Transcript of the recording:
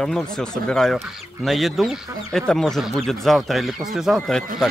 Равно все собираю на еду. Это может будет завтра или послезавтра. Это так.